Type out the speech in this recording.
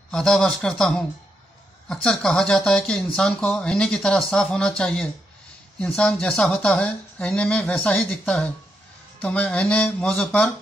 आदाब अर्ज़ करता हूँ। अक्सर कहा जाता है कि इंसान को आईने की तरह साफ़ होना चाहिए। इंसान जैसा होता है आईने में वैसा ही दिखता है। तो मैं आईने मौजू पर।